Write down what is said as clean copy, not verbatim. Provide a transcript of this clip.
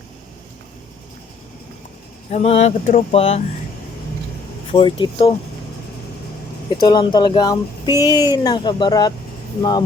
Mga katropa, 42. Ito lang talaga ang pinakabarat.